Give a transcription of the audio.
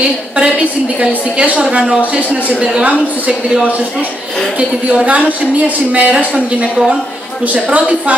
Πρέπει οι συνδικαλιστικές οργανώσεις να συμπεριλάβουν στις εκδηλώσεις τους και τη διοργάνωση μιας ημέρας των γυναικών που σε πρώτη φάση.